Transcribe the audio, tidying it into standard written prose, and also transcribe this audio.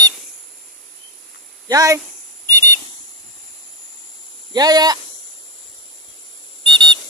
Yai. Ya, ya.